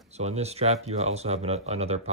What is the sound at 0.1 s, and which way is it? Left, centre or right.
Speech, right.